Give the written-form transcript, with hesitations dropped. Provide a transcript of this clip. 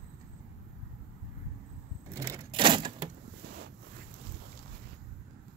(no speech)